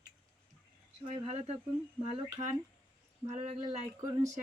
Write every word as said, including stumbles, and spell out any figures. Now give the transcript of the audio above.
সবাই ভালো থাকুন, ভালো খান, ভালো লাগলে লাইক করুন, শেয়ার।